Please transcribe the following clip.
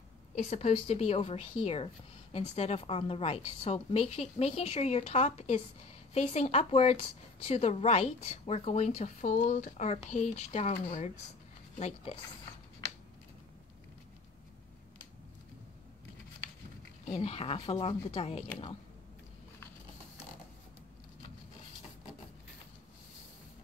is supposed to be over here instead of on the right. So making sure your top is facing upwards to the right, we're going to fold our page downwards like this, in half along the diagonal.